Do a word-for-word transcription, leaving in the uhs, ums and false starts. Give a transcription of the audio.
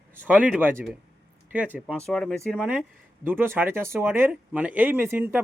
Solid বাজবে, ঠিক আছে? পাঁচশো ওয়াট মেশিন মানে দুটো সাড়ে চারশো ওয়াটের, মানে এই মেশিনটা।